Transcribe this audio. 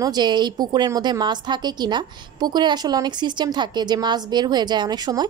যে এই পুকুরের মধ্যে মাছ থাকে কিনা। পুকুরের আসলে অনেক সিস্টেম থাকে যে মাছ বের হয়ে যায় অনেক সময়।